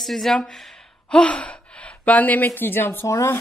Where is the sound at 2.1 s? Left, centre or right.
Left.